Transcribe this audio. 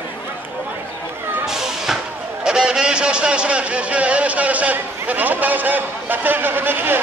Oké, wie is heel snel weg? Dit is weer een hele snelle set. Dat is een pauze. Maar tevens nog een Nick.